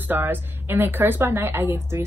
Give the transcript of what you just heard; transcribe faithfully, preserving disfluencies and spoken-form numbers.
Stars. And then Cursed by Night, I gave three.